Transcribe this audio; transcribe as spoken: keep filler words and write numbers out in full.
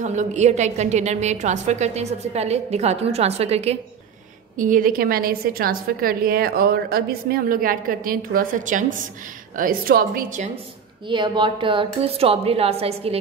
हम लोग air tight container में ट्रांसफ़र करते हैं। सबसे पहले दिखाती हूँ ट्रांसफ़र करके। ये देखिए, मैंने इसे ट्रांसफ़र कर लिया है और अब इसमें हम लोग ऐड करते हैं थोड़ा सा chunks, strawberry chunks. ये about two strawberry large size की।